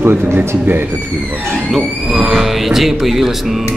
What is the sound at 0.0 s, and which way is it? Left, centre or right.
Speech, right.